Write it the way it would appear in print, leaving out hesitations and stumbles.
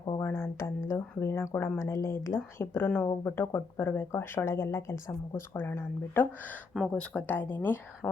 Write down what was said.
ಹೋಗೋಣ ಅಂತಂದ್ಲು. ವೀಣಾ ಕೂಡ ಮನೆಯಲ್ಲೇ ಇದ್ಲು. ಇಬ್ಬರೂ ಹೋಗ್ಬಿಟ್ಟು ಕೊಟ್ಟು ಬರಬೇಕು. ಅಷ್ಟರೊಳಗೆಲ್ಲ ಕೆಲಸ ಮುಗಿಸ್ಕೊಳ್ಳೋಣ ಅಂದ್ಬಿಟ್ಟು ಮುಗಿಸ್ಕೊತಾ ಇದ್ದೀನಿ.